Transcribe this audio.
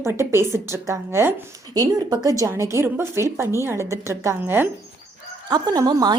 பட்டு பேசிட்டு இருக்காங்க. இன்னொரு பக்கம் ஜானகி ரொம்ப ஃபீல் பண்ணி அழுதுட்டு இருக்காங்க. அப்போ நம்ம